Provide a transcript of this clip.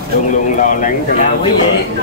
Luôn luôn lo lắng cho ngôi chùa.